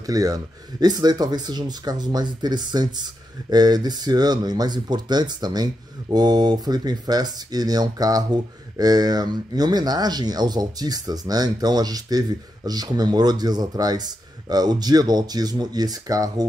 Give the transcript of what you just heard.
Aquele ano. Esse daí talvez seja um dos carros mais interessantes desse ano e mais importantes também. O Flippin' Fast, ele é um carro em homenagem aos autistas, né? Então a gente comemorou dias atrás o Dia do Autismo e esse carro.